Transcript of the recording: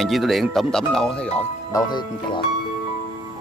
Chi tôi điện tủm tủm đâu thấy gọi, đâu thấy trả lời.